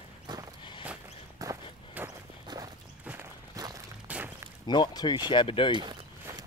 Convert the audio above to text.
Not too shabby.